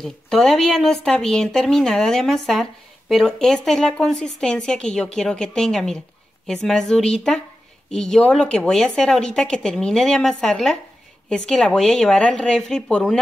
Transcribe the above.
Todavía no está bien terminada de amasar, pero esta es la consistencia que yo quiero que tenga. Miren, es más durita. Y yo lo que voy a hacer ahorita que termine de amasarla es que la voy a llevar al refri por una